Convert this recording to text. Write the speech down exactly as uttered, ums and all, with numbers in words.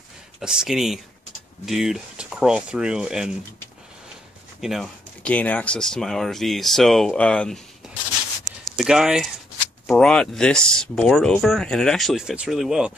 a skinny dude to crawl through and, you know, gain access to my R V. So um, the guy brought this board over, and it actually fits really well.